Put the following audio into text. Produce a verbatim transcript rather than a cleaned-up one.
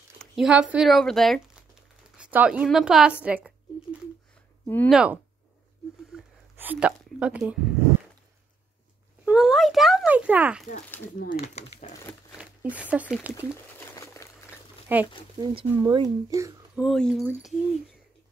You have food over there. Stop eating the plastic. No. Stop. Okay. Well, lie down like that. That is mine for a start. You stuffy kitty. Hey, it's mine. Oh, you want it?